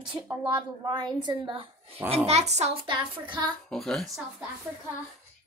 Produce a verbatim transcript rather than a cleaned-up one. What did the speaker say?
A lot of lions in the, Wow. and that's South Africa. Okay. South Africa.